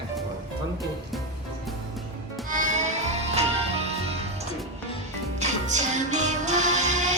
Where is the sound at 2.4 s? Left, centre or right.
Right.